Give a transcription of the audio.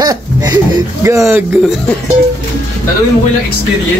Gago. Tanungin mo ko ilang experience.